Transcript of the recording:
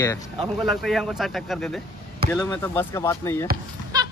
अब हमको लगता है हमको शायद टक्कर दे दे, ये लोग में तो बस का बात नहीं है।